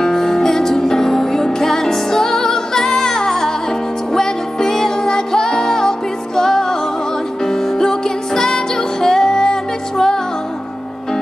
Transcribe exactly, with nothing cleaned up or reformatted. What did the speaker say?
And you know you can survive. So when you feel like hope is gone, look inside your head, be strong.